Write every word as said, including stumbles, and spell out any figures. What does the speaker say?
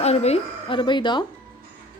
Arabayı. Arabayı da al.